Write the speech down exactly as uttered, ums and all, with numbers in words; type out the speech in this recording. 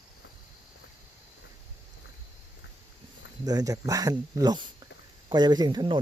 เดินจากบ้านลง กว่าจะไปถึงถนน